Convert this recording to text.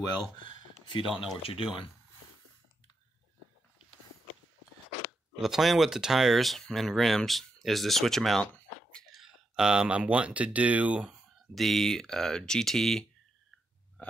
Well if you don't know what you're doing. The plan with the tires and rims is to switch them out. I'm wanting to do the GT.